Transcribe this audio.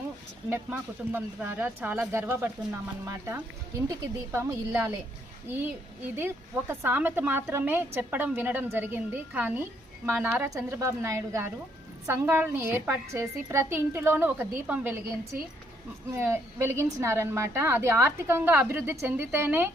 మెప్మా కుటుంబం ద్వారా చాలా గర్వపడుతున్నాం అన్నమాట. ఇంటికి దీపం ఇల్లాలే. ఇది ఒక సామెత మాత్రమే చెప్పడం వినడం జరిగింది. కానీ మా నారా చంద్రబాబు నాయుడు గారు సంఘాలని ఏర్పాటు చేసి ప్రతి ఇంటిలోనూ ఒక దీపం వెలిగించినారనమాట. అది ఆర్థికంగా అభివృద్ధి చెందితేనే.